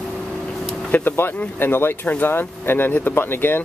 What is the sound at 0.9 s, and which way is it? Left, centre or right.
Speech, left.